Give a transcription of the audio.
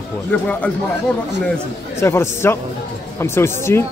اللي بغى الف مرحبا، الرقم الهاتف 06 65.